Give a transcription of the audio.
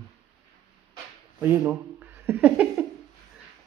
Ayun oh.